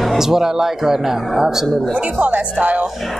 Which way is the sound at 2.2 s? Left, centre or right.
Right.